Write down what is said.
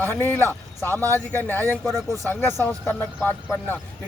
మహనీయుల సామాజిక న్యాయం కొరకు సంఘ సంస్కరణకు పాటుపడిన.